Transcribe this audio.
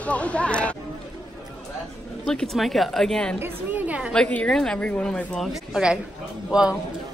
What was that? Look, it's Micah again. It's me again. Micah, you're in every one of my vlogs. Okay, well.